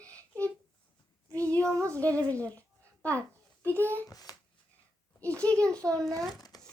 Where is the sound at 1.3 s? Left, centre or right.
Centre.